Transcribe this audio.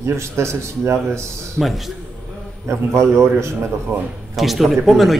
Γύρω στις 4.000 Μάλιστα. Έχουν βάλει όριο συμμετοχών. Και στον επόμενο.